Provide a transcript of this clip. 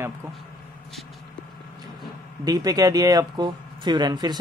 आपको। डी पे क्या दिया है आपको, फ्यूरन। फिर से।